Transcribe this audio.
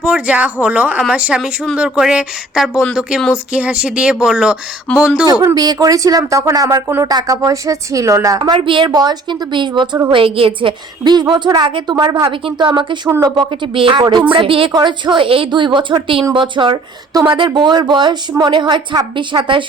পর যা হলো, আমার স্বামী সুন্দর করে তার বন্ধুকে মুচকি হাসি দিয়ে বলল, বন্ধু, যখন বিয়ে করেছিলাম তখন আমার কোনো টাকা পয়সা ছিল না। আমার বিয়ের বয়স কিন্তু 20 বছর হয়ে গিয়েছে। 20 বছর আগে তোমার ভাবি কিন্তু আমাকে শূন্য পকেটে বিয়ে করেছে। তোমরা বিয়ে করেছো এই 2 বছর 3 বছর, তোমাদের বউয়ের বয়স মনে হয় 26-27।